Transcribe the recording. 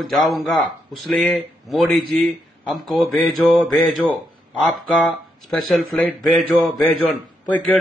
जाऊंगा, उसलिए मोदी जी हमको भेजो भेजो, आपका ஸ்பெஷல் பிளைட் भेजो भेजோன்னு போய் கேளு.